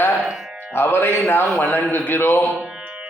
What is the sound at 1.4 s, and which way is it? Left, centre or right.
Speech, centre.